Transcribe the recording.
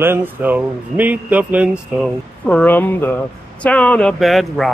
Flintstones, meet the Flintstones from the town of Bedrock.